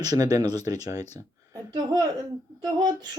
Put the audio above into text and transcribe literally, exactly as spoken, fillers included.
Більше ніде не зустрічається. Того, того, що.